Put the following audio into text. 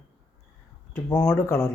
ഒരുപാട് കളർ.